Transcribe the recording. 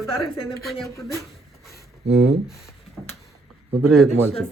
Вдарився і не поняв куди. Ну, привет, мальчик.